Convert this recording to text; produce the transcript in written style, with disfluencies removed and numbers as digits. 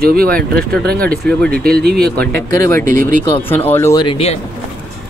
जो भी भाई इंटरेस्टेड रहेंगे, डिस्प्ले पर डिटेल दी हुई है, कांटेक्ट करें भाई। डिलीवरी का option all over India है।